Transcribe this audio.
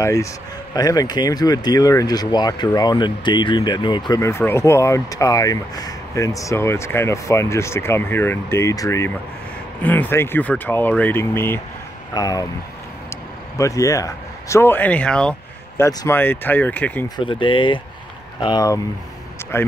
Guys, I haven't came to a dealer and just walked around and daydreamed at new equipment for a long time. And so it's kind of fun just to come here and daydream. Thank you for tolerating me. But yeah, so anyhow, that's my tire kicking for the day. I